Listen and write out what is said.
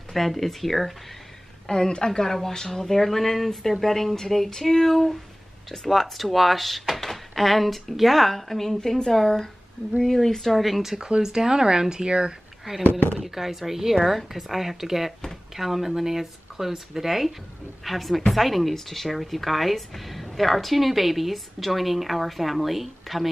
Bed is here. And I've got to wash all their linens, their bedding today too. Just lots to wash. And yeah, I mean, things are really starting to close down around here. All right, I'm gonna put you guys right here because I have to get Callum and Linnea's clothes for the day. I have some exciting news to share with you guys. There are two new babies joining our family coming.